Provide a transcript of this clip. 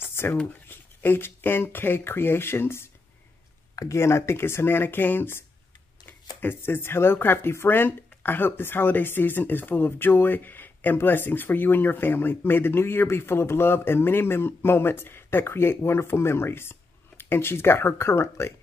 So HNK Creations. Again, I think it's Hananikanes. It says, hello, crafty friend. I hope this holiday season is full of joy and blessings for you and your family. May the new year be full of love and many moments that create wonderful memories. And she's got her currently.